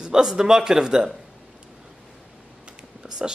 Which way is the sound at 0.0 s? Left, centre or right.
Centre.